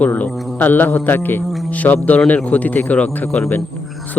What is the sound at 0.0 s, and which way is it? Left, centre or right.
A man's voice, left.